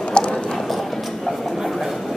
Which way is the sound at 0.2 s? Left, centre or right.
Left.